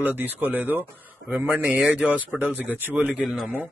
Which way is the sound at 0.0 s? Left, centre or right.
Right.